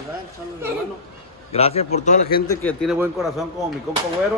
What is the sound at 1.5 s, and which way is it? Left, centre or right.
Speech, centre.